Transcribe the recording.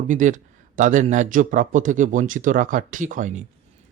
কর্মীদের তাদের ন্যায্য প্রাপ্য থেকে বঞ্চিত রাখা ঠিক হয়নি।